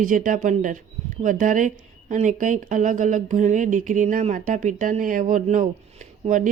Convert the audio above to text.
વિજેતા 15. વધારે અને કંઈક અલગ અલગ ભણેલી દીકરીના માતા-પિતાને એવોર્ડ 9. વડીલ.